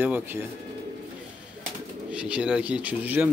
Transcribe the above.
Bak ya. Şeker erkeği çözeceğim.